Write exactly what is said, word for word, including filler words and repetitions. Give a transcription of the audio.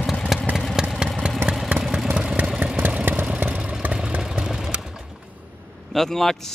Nothing like the